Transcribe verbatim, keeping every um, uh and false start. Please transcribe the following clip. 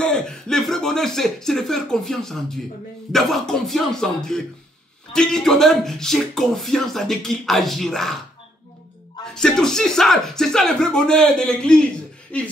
Le vrai bonheur, c'est de faire confiance en Dieu. D'avoir confiance en Dieu. Tu dis toi-même, j'ai confiance en Dieu qu'il agira. C'est aussi ça, c'est ça le vrai bonheur de l'Église. Il